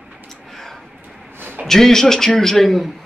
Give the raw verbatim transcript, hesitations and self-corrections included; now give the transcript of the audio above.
Jesus choosing